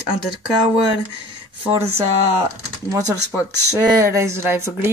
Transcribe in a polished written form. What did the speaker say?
Undercover, Forza Motorsport 3, Race Drive Grid.